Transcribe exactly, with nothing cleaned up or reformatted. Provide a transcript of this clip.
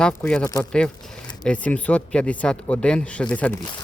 Доставку я заплатив сімсот п'ятдесят один шістдесят вісім.